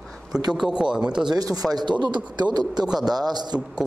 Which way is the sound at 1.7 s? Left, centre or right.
Right.